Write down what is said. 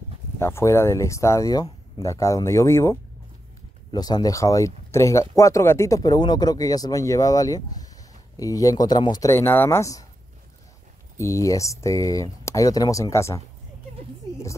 Afuera del estadio, de acá donde yo vivo. Los han dejado ahí cuatro gatitos, pero uno creo que ya se lo han llevado a alguien. Y ya encontramos tres nada más. Y ahí lo tenemos en casa.